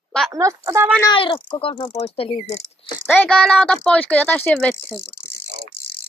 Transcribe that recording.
No, ota vain airot kokonaan pois telineestä. Tai eikä älä ota pois, kun jätä siihen veteen.